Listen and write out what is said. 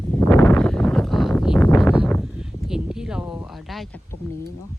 แล้วก็หินนะคะ หินที่เราได้จากตรงนี้เนาะ